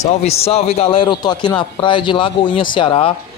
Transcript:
Salve, salve galera, eu tô aqui na praia de Lagoinha, Ceará.